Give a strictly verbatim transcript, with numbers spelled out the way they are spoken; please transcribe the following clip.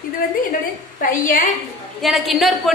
இது வந்து என்னுடைய பையன். எனக்கு இன்னொரு பொண்ணு.